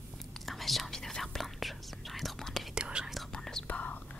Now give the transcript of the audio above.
En fait, j'ai envie de faire plein de choses. J'ai envie de reprendre les vidéos, j'ai envie de reprendre le sport.